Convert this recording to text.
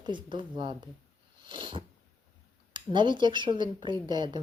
До влади. Навіть якщо він прийде.